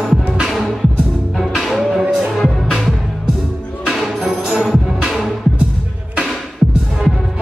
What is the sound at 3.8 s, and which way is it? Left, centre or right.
Music, centre.